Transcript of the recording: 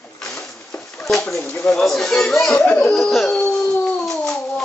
Opening, give her another one.